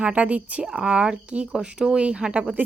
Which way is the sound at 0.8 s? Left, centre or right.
Centre.